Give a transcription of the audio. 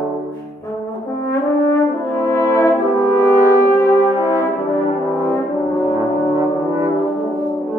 (no speech)